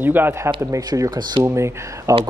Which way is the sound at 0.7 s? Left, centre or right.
Right.